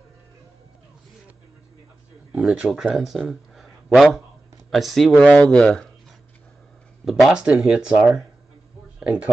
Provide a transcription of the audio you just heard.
Mitchell Cranson. Well, I see where all the Boston hits are and